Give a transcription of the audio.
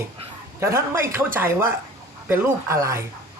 แต่ท่านไม่เข้าใจว่าเป็นรูปอะไร